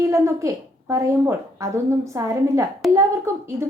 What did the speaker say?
ില്ലെന്നൊക്കെ പറയുമ്പോൾ അതൊന്നും സാരമില്ല, എല്ലാവർക്കും ഇത്.